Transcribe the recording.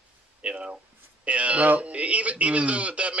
You know, and Well, even though that